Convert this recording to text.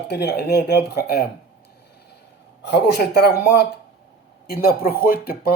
М. Хороший травмат і не проходьте.